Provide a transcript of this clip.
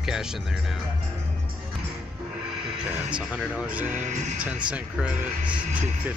Cash in there now. Okay, it's $100 in, 10-cent credits, 250.